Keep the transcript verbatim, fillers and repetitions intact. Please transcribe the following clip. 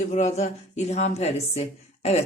Burada İlham Perisi. Evet.